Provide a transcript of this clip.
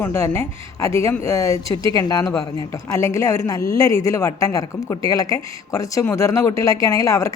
കൊണ്ട് തന്നെ അധികം ചുറ്റിക്കണ്ടെന്ന് പറഞ്ഞു കേട്ടോ. അല്ലെങ്കിൽ അവർ നല്ല രീതിയിൽ വട്ടം കറക്കും. കുട്ടികളൊക്കെ കുറച്ച് മുതിർന്ന കുട്ടികളൊക്കെ ആണെങ്കിൽ അവർക്ക്.